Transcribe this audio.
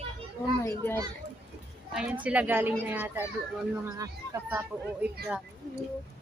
Oh my God. Ayan sila, galing na yata doon, mga kapwa ko OFW.